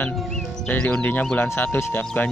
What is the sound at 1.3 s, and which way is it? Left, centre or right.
Speech, left.